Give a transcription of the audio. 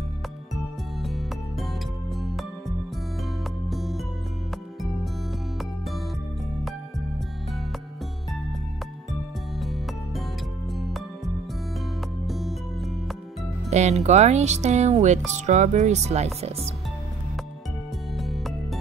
Then garnish them with strawberry slices.